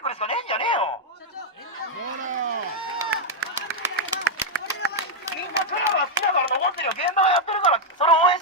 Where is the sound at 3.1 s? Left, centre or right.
Right.